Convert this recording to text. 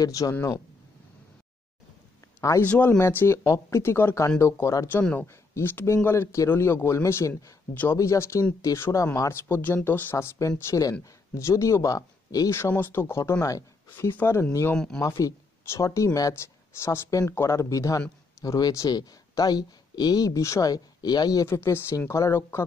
জন্য। আইজওয়াল ম্যাচে অপ্রীতিকর কাণ্ড করার জন্য ইস্টবেঙ্গলের কেরলীয় গোল মেশিন জবি জাস্টিন 3রা মার্চ পর্যন্ত সাসপেন্ড ছিলেন। যদিও বা এই সমস্ত ঘটনায় ফিফার নিয়ম মাফিক 6টি ম্যাচ সাসপেন্ড করার বিধান রয়েছে, তাই এই বিষয়ে এআইএফএফ এর শৃঙ্খলা রক্ষা।